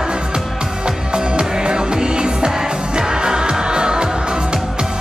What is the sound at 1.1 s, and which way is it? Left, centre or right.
Music, right.